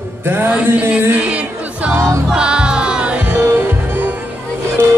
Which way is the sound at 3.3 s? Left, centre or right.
Right.